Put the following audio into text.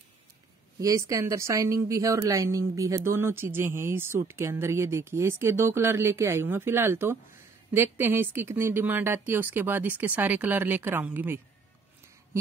ये इसके अंदर शाइनिंग भी है और लाइनिंग भी है, दोनों चीजें हैं इस सूट के अंदर। ये देखिए, इसके दो कलर लेके आई हूँ मैं फिलहाल, तो देखते हैं इसकी कितनी डिमांड आती है, उसके बाद इसके सारे कलर लेकर आऊंगी मैं।